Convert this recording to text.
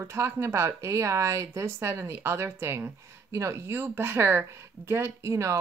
We're talking about AI, this, that, and the other thing. You better get,